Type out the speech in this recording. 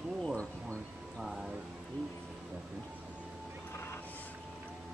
4.58 seconds.